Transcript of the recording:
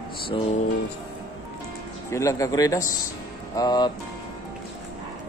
So, yun lang, Kakuridas. At